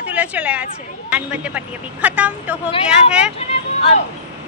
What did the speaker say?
তুলে চলে গেছে। And birthday party अभी खत्म तो हो गया है। अब।